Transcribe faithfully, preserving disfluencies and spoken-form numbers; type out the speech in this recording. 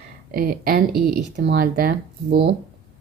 E, en iyi ihtimalde bu.